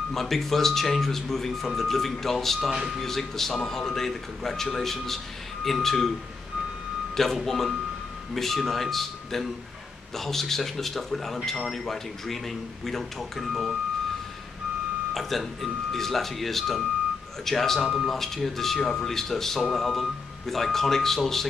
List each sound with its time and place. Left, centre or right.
0.1 s speech: centre
7.2 s speech: centre
15.1 s speech: centre